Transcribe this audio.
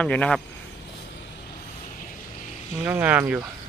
อยู่นะครับ มันก็งามอยู่